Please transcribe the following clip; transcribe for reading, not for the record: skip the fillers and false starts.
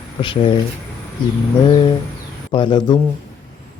പക്ഷേ ഇന്ന് പലതും.